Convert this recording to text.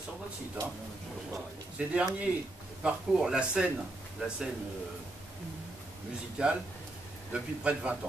Sur votre site, hein. Ces derniers parcourent la scène musicale depuis près de 20 ans.